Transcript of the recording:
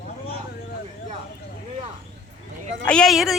ஐயா இரு.